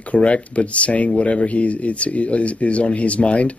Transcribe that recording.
Correct, but saying whatever is on his mind.